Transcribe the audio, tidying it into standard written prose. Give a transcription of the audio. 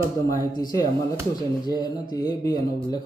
ઉપલબ્ધ માહિતી છે એમાં લખ્યું છે અને જે નથી એ બી એનો ઉલ્લેખ.